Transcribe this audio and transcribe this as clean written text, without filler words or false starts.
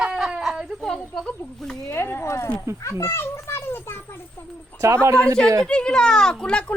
இது போக போக புக்குள்ளேயே இருக்கும். சாப்பாடு செஞ்சுட்டு. செஞ்சுட்டீங்களா? குள்ள.